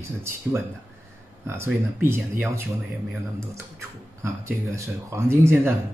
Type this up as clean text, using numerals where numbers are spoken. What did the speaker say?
是企稳的啊，所以呢，避险的要求呢也没有那么多突出啊。这个是黄金现在很。